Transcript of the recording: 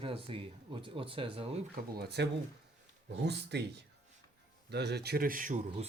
Рази. Оце заливка була, це був густий. Даже чересчур густий.